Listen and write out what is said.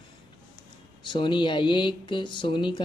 सोनी है, ये एक सोनी का।